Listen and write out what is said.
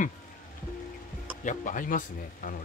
やっぱ合いますね。